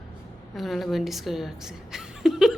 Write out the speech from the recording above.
এখন হলো ব্যান্ডেজ করে রাখছে।